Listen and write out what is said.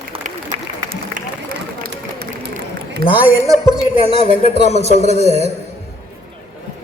நான் என்ன புரிஞ்சுக்கிட்டேன்னா, வெங்கட்ராமன் சொல்கிறது,